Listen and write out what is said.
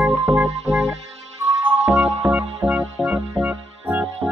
(no speech)